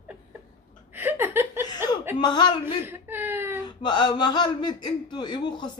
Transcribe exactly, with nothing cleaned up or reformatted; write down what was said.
Ma hal mid ma, ma hal mid intuu igu qos.